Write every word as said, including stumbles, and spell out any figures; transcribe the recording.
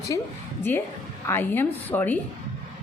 যে I am sorry.